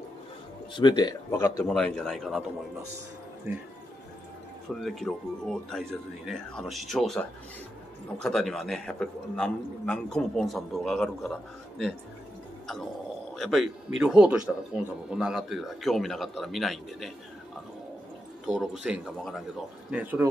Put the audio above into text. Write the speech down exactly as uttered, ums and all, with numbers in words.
すべて分かってもらえるんじゃないかなと思います。ね。それで記録を大切にね、あの視聴者の方にはね、やっぱり何、何個もポンさんの動画上がるから、ね、あのー、やっぱり見る方としたらポンさんもこんな上がってるから興味なかったら見ないんでね、あのー、登録せえんかもわからんけど、ね、それを。